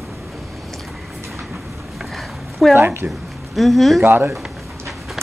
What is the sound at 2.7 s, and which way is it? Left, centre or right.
Speech, right.